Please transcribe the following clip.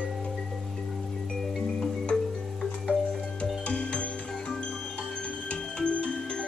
(no speech)